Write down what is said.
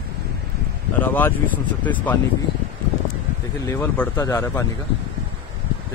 और आवाज़ भी सुन सकते हो इस पानी की। देखिए लेवल बढ़ता जा रहा है पानी का।